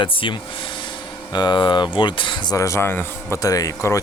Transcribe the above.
7 вольт заряджаю батареї. Коротше,